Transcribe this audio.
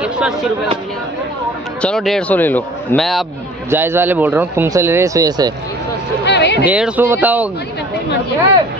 180 रुपये का मिलेगा। चलो 150 ले लो, मैं अब जायज़ वाले बोल रहा हूँ, तुमसे ले रहे इस वजह से। 150 बताओ।